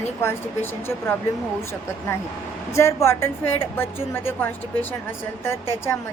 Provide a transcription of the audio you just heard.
कॉन्स्टिपेशनचे problem होऊ शकत नाही. जर बॉटल फेड बच्चूंमध्ये कॉन्स्टिपेशन असेल तर त्याच्यामध्ये.